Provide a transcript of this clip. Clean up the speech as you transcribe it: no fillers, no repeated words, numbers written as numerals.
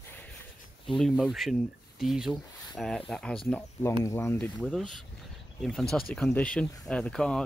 BlueMotion diesel that has not long landed with us in fantastic condition. The car